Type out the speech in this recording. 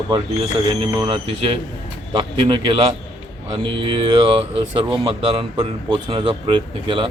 पार्टीच्या सगळ्यांनी मिळून अतिशय ताकदीनं केला आणि सर्व मतदारांपर्यंत पोहोचण्याचा प्रयत्न केला.